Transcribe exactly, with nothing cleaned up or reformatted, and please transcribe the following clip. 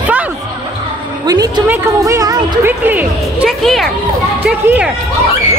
Pause! We need to make our way out quickly. Check here. Check here.